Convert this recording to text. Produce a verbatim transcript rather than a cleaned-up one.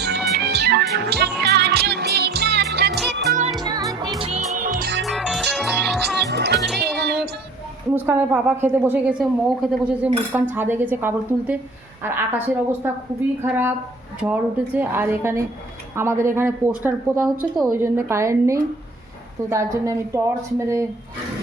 টাকা যদি না থাকে তো না দিবি। হাত ধরে। এখানে মুস্কানের বাবা খেতে বসে গেছে, মৌ খেতে বসেছে, মুস্কান ছাদে গেছে কাপড় তুলতে। আর আকাশের অবস্থা খুবই খারাপ, ঝড় উঠেছে। আর এখানে আমাদের এখানে পোস্টার পোতা হচ্ছে, তো ওই জন্য কারেন্ট নেই, তো তার জন্য আমি টর্চ মেরে।